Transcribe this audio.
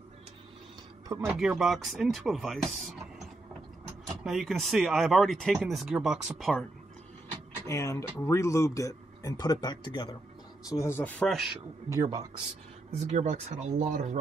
Put my gearbox into a vise. Now you can see I've already taken this gearbox apart and relubed it and put it back together. So this is a fresh gearbox. This gearbox had a lot of